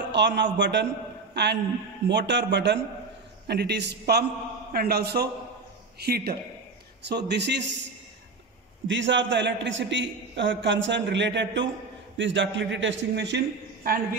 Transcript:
On off button and motor button, and it is pump and also heater. So these are the electricity concern related to this ductility testing machine, and we